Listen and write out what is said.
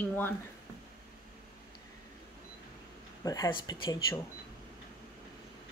One, but it has potential.